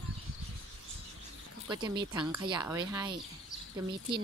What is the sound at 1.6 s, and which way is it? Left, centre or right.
Speech, centre.